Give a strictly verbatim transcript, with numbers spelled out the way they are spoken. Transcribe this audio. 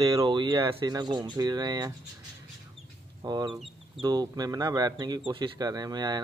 देर हो गई है, ऐसे ही ना घूम फिर रहे हैं और धूप में ना बैठने की कोशिश कर रहे हैं। मैं आया।